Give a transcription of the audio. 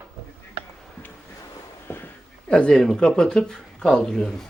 Lazerimi kapatıp kaldırıyorum.